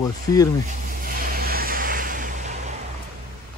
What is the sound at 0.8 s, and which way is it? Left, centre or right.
Vehicle, right.